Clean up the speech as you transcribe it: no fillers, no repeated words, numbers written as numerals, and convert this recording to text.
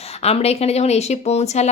আমরা এখানে যখন এসে পৌঁছালাম।